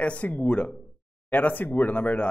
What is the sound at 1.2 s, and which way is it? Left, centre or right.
Speech, left.